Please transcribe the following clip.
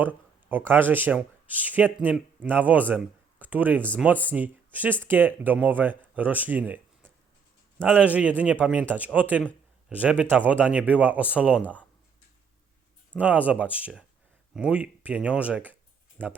Okaże się świetnym nawozem, który wzmocni wszystkie domowe rośliny. Należy jedynie pamiętać o tym, żeby ta woda nie była osolona. No a zobaczcie, mój pieniążek.